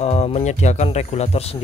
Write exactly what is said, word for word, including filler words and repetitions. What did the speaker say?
menyediakan regulator sendiri.